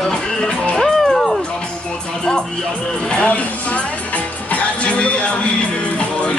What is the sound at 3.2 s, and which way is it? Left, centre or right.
Speech, left.